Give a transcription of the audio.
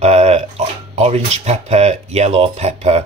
Orange pepper, yellow pepper.